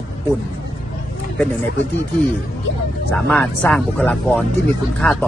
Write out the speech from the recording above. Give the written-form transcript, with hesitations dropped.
อุ่น เป็นหนึ่งในพื้นที่ที่ สามารถสร้างบุคลากรที่มีคุณค่าต่อ